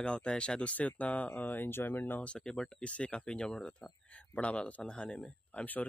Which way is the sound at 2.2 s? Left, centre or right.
Centre.